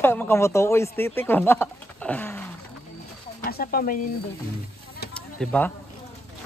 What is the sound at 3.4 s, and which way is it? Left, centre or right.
Speech, left.